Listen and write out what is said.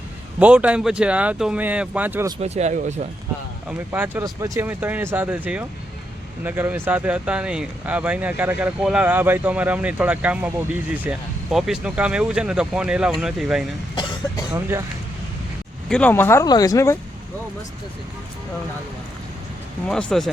બહુ ટાઈમ પછી આ તો મેં 5 વર્ષ પછી આવ્યો છું. અમે 5 વર્ષ પછી અમે ત્રણેય સાથે છીએ હો. નકર અમે સાથે હતા નહીં. આ ભાઈને ક્યારેક ક્યારેક કોલ આવે. આ ભાઈ તો અમારે હમણાં થોડા કામમાં બહુ બિઝી છે. ઓફિસનું કામ એવું છે ને, તો ફોન એલાવ નથી ભાઈને, સમજ્યા? કેટલો સારું લાગે છે ને ભાઈ? બહુ મસ્ત છે. મસ્ત છે.